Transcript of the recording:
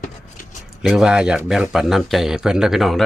หรือว่าอยากแบ่งปันน้ำใจให้เพิ่นเด้อพี่น้องเด้อ